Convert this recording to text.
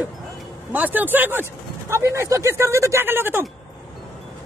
Master उठा कुछ। अभी मैं इसको किस करूंगी तो क्या कर लोगे तुम?